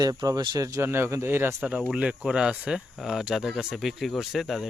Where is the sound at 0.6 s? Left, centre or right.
Right.